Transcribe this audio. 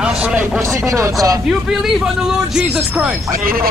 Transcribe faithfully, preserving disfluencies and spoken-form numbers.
आँसुलाई पुछिदिनुहुन्छ। If you believe on the Lord Jesus Christ, अनि यदि।